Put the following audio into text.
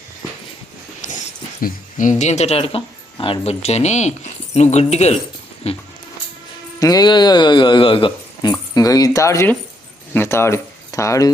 దీంతో ఆడుకో. ఆడు బొజ్జని నువ్వు గుడ్డిగలు. ఇంకో ఇగో ఇగో ఇగో ఇగో ఇగో ఇంకో ఈ తాడు చూడు, ఇంకా తాడు తాడు.